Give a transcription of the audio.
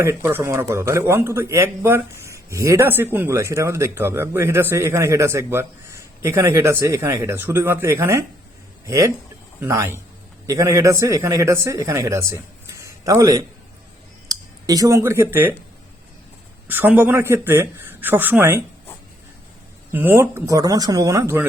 Head পড়ার সম্ভাবনা কত? তাহলে অন্তত একবার হেড আছে কোনগুলো সেটা আমাদের দেখতে হবে। একবার হেড আছে, এখানে হেড আছে একবার, এখানে হেড আছে, এখানে হেড আছে, শুধুমাত্র এখানে হেড নাই, এখানে হেড আছে, এখানে হেড আছে, এখানে হেড আছে। তাহলে এইসব অঙ্কের ক্ষেত্রে সম্ভাবনার ক্ষেত্রে সবসময় মোট ঘটমান সম্ভাবনা ধরে।